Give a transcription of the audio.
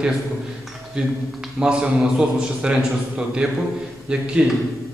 Тиску від масляного насосу шестеренчастого типу, який